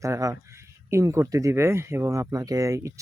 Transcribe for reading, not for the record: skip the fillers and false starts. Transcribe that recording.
তারা ইন করতে দিবে এবং আপনাকে।